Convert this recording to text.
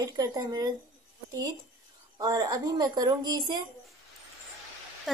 करता है मेरे टीथ। और अभी मैं करूँगी इसे।